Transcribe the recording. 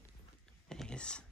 It is.